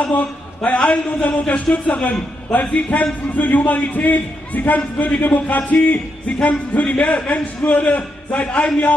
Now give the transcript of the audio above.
Marburg, bei allen unseren Unterstützerinnen, weil sie kämpfen für die Humanität, sie kämpfen für die Demokratie, sie kämpfen für die Menschenwürde seit einem Jahr.